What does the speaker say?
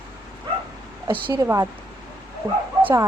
आशीर्वाद उपचार.